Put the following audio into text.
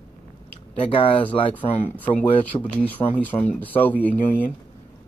That guy is like from where Triple G's from. He's from the Soviet Union.